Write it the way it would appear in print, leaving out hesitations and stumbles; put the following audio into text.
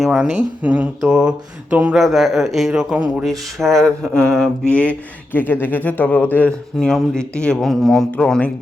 আনি। তো তোমরা এইরকম উড়িষ্যার বিয়ে কে কে দেখেছো? তবে ওদের নিয়ম রীতি এবং মন্ত্র অনেক।